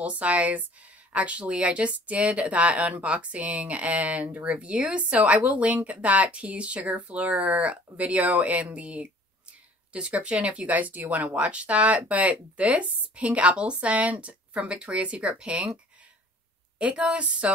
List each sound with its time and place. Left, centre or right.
0.0 s speech: right